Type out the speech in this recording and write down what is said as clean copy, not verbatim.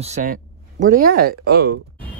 Where they at? Oh.